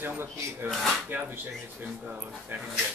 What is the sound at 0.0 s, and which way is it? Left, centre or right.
Speech, right.